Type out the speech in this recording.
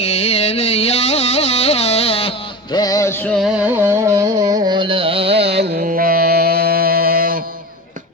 Ya Resulallah.